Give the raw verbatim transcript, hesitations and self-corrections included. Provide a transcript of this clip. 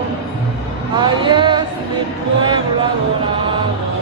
Ahí es mi pueblo adorado.